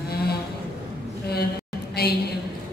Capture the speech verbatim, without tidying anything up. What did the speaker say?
Ren air.